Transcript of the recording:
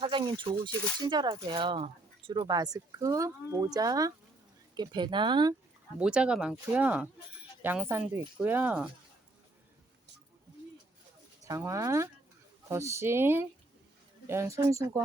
사장님 좋으시고 친절하세요. 주로 마스크, 모자, 이렇게 배낭, 모자가 많고요. 양산도 있고요. 장화, 덧신, 이런 손수건.